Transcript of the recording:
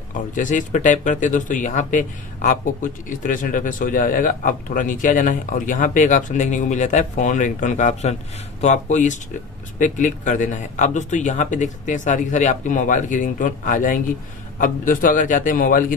और जैसे इस पर टाइप करते हैं दोस्तों यहाँ पे आपको कुछ इस तरह से इंटरफेस हो जाएगा। अब थोड़ा नीचे आ जाना है और यहाँ पे एक ऑप्शन देखने को मिल जाता है फ़ोन रिंगटोन का ऑप्शन, तो आपको इस पर क्लिक कर देना है। अब दोस्तों यहाँ पे देख सकते हैं सारी की सारी आपके मोबाइल की रिंगटोन आ जाएंगी। अब दोस्तों अगर चाहते हैं मोबाइल की